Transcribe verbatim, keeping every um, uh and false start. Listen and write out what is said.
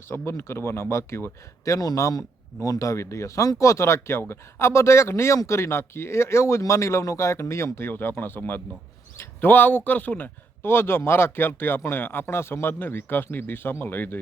સંબંધ કરવાના બાકી હોય તેનું નામ નોંધાવી દઈએ, સંકોચ રાખ્યા વગર. આ બધા એક નિયમ કરી નાખીએ, એ એવું જ માની લેવાનું કે આ એક નિયમ થયો છે આપણા સમાજનો. જો આવું કરશું ને તો જ મારા ખ્યાલથી આપણે આપણા સમાજને વિકાસની દિશામાં લઈ જઈશું.